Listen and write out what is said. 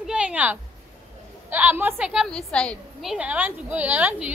Going up. Mose, come this side. Me, I want to go. I want to.